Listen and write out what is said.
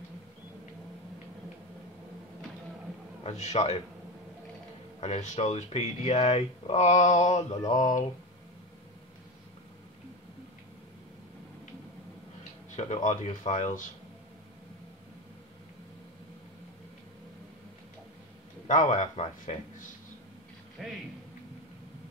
I just shot him. And then stole his PDA. Oh, lol. He's got no audio files. Now I have my fist. Hey.